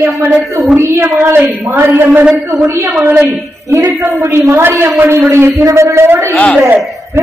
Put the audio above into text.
அம்மனுக்கு உரிய மாலை, மாரியம்மனுக்கு உரிய மாலை, இருக்கங்குடி மாரியம்மனினுடைய திருவருளோடு இந்த.